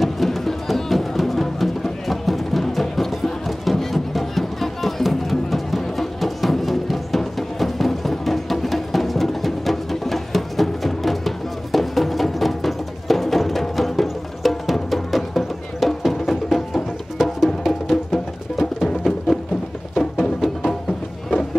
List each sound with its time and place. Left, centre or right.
0.0 s music: centre